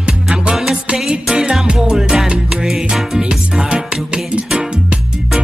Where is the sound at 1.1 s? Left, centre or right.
Centre.